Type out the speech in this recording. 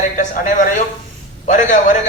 Directors அனைவரையும் வருக வருக.